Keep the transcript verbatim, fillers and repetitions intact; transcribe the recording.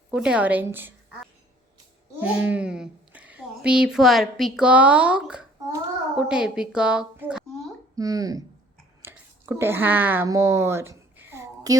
कुठे orange? P for peacock. कुठे peacock? हम्म. कुठे? हा, मोर. क्यू.